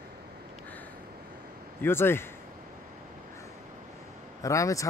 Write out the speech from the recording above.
यो चाहिँ रामेछाप।